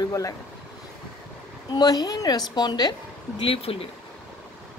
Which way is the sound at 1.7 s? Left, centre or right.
Left.